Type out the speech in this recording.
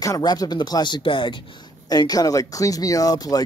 Kind of wrapped up in the plastic bag and kind of like cleans me up,